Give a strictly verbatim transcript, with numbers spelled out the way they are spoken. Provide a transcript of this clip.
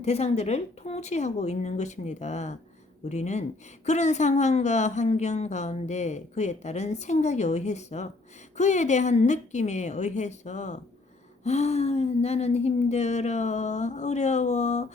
대상들을 통치하고 있는 것입니다. 우리는 그런 상황과 환경 가운데 그에 따른 생각에 의해서, 그에 대한 느낌에 의해서 아, 나는 힘들어, 어려워.